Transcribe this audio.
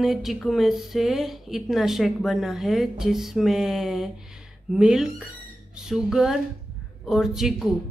चीकू में से इतना शेक बना है जिसमें मिल्क, शुगर और चीकू।